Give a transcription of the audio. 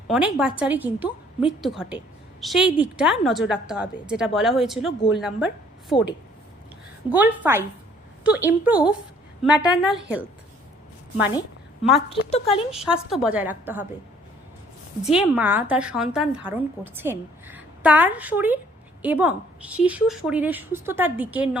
অনেক বাচ্চারই কিন্তু মৃত্যু ঘটে। সেই দিকটা নজর রাখতে হবে, যেটা বলা হয়েছিল গোল number 4-এ। Goal 5, to improve maternal health, মানে মাতৃত্বকালীন স্বাস্থ্য বজায় রাখতে হবে। যে মা তার সন্তান ধারণ করছেন তার শরীর এবং শিশুর শরীরের সুস্থতার দিকে।